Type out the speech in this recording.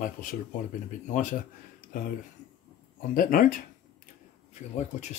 Maple syrup might have been a bit nicer. So on that note, if you like what you